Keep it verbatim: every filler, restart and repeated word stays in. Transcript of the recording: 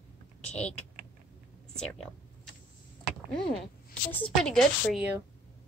Cake cereal. Mmm, this is pretty good for you.